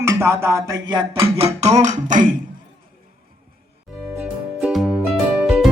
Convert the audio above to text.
தாதா தைய தைய தோம் தை.